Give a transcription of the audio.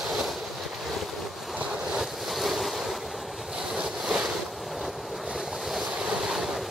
(no speech)